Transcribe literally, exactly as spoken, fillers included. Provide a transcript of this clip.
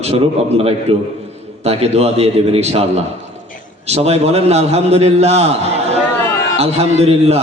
স্বরূপ আপনারা একটু তাকে দোয়া দিয়ে দেবেন ইনশাআল্লাহ। সবাই বলেন না আলহামদুলিল্লাহ, আলহামদুলিল্লাহ।